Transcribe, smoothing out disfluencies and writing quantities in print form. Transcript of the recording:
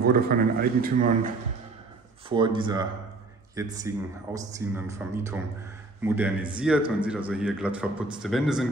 Wurde von den Eigentümern vor dieser jetzigen ausziehenden Vermietung modernisiert. Man sieht also hier, glatt verputzte Wände sind.